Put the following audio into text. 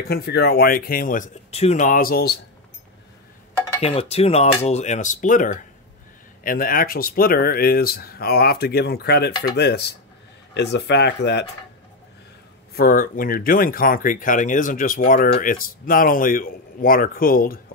I couldn't figure out why it came with two nozzles. It came with two nozzles and a splitter. And the actual splitter is, I'll have to give them credit for this, is the fact that for when you're doing concrete cutting, it isn't just water, it's not only water cooled.